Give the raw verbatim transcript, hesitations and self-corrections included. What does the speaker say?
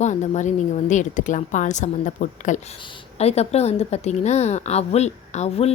அந்த மாதிரி நீங்கள் வந்து எடுத்துக்கலாம் பால் சம்மந்த பொருட்கள். அதுக்கப்புறம் வந்து பார்த்திங்கன்னா அவல் அவல்.